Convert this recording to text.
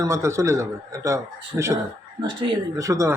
মাথায় চলে যাবে, এটা নিষেধ, নষ্ট হয়ে যাবে। সুতরাং।